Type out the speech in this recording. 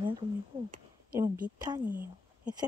솜이고 이름은 미탄이에요.